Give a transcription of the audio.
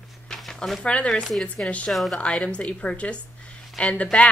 On the front of the receipt, it's going to show the items that you purchased, and the back